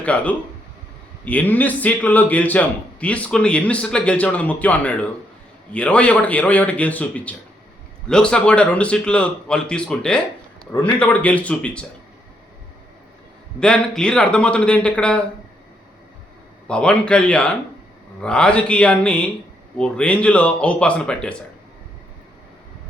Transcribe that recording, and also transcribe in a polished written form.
కాదు, ఎన్ని సీట్లలో గెలిచాము, తీసుకున్న ఎన్ని సీట్లలో గెలిచాము అన్నది ముఖ్యం అన్నాడు. 21కి 21 గెలిచి చూపించాడు. లోక్సభ కూడా 2 సీట్లు వాళ్ళు తీసుకుంటే రెండింటిలో కూడా గెలిచి చూపించారు. Then క్లియర్గా అర్థమవుతున్నది ఏంటి ఇక్కడ? పవన్ కళ్యాణ్ రాజకీయాన్ని ఓ రేంజ్లో ఔపాసన పట్టేశాడు.